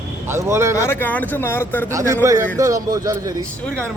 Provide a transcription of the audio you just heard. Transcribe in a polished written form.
അതുപോലെ തന്നെ കാണിച്ച നാറത്തരത്തിൽ അതിപ്പോ എന്ത് സംഭവിച്ചാലും ശരി. ഒരു കാര്യം.